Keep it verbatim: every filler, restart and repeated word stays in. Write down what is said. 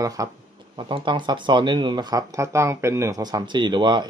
นะครับ มันต้องตั้งซับซ้อนนิดนึงนะครับ ถ้าตั้งเป็น หนึ่ง สอง สาม สี่ หรือว่า